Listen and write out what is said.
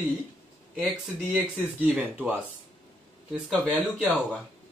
X dx is given to us, तो इसका value क्या होगा?